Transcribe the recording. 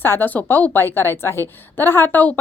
साधा सोपा उपाय करायचा आहे. तर हा आता उपाय.